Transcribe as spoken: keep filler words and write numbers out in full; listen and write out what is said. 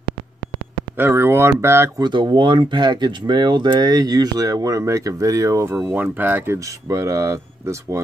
Everyone, back with a one package mail day. Usually I wouldn't make a video over one package, but uh, this one.